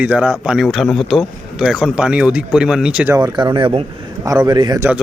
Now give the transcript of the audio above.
দ্বারা পানি উঠানো হতো। তো এখন পানি অধিক পরিমাণ নিচে যাওয়ার কারণে এবং আরবের এই হেজাজ।